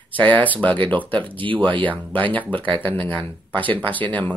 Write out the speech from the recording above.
Saya sebagai dokter jiwa yang banyak berkaitan dengan pasien-pasien yang